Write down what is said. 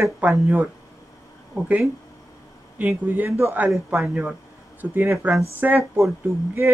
Español, ¿ok? Incluyendo al español. So, tiene francés, portugués.